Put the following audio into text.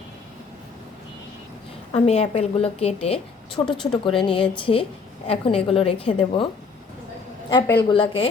আমি অ্যাপেলগুলো কেটে ছোট ছোট করে নিয়েছি, এখন এগুলো রেখে দেব। অ্যাপেলগুলোকে।